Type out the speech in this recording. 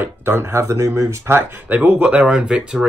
Don't have the new moves pack. They've all got their own victory.